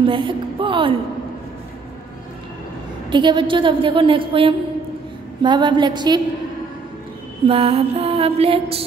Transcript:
Back Paul. ठीक है बच्चों, तो अब देखो next poem, Baa Baa Black Sheep. Baa Baa Black.